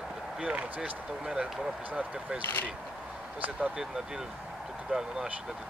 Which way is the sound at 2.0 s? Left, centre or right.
Right.